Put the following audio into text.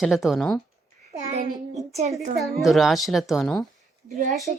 ఇచ్చలతోనూ, దాని ఇచ్చలతోనూ, దురాశలతోనూ. దురాశ.